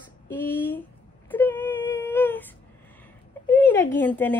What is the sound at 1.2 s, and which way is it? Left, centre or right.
Whimper, centre.